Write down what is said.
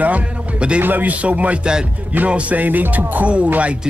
But they love you so much that, you know what I'm saying, they too cool like to